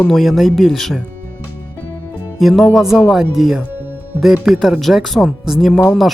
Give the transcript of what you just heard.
Імпонує найбільше. І Нова Зеландія, де Пітер Джексон знімав на